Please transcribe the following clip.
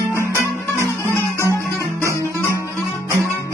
(no speech)